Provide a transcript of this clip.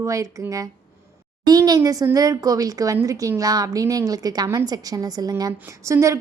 உருவாயிருக்குங்க. நீங்கள் இந்த சுந்தரர் கோவிலுக்கு வந்திருக்கீங்களா அப்படின்னு எங்களுக்கு கமெண்ட் செக்ஷனில் சொல்லுங்கள். சுந்தரர்.